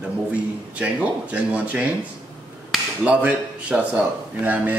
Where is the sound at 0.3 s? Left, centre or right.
Centre.